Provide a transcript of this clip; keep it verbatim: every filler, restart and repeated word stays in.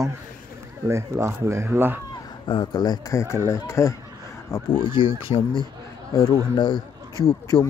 លេះលោះលេះលោះ កលេសខេះកលេសខេះ ពួកយើងខ្ញុំនេះរស់នៅជួបជុំ។